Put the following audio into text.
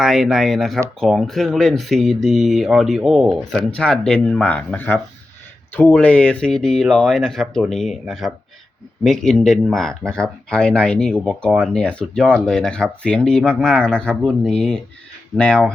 ายในนะครับของเครื่องเล่น CD Audio สัญชาติเดนมาร์กนะครับ Thule CD 100นะครับตัวนี้นะครับ Make in Denmark นะครับ ภายในนี่อุปกรณ์เนี่ยสุดยอดเลยนะครับ เสียงดีมากๆนะครับ รุ่นนี้ แนว